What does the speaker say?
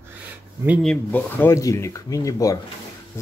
Холодильник, мини-бар.